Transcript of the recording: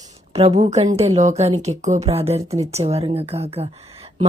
ప్రభువు కంటే లోకానికి ఎక్కువ ప్రాధాన్యతనిచ్చే వారంగా కాక.